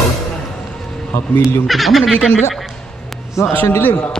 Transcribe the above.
Half million ko. Ama nagikan ba? No, chandelier.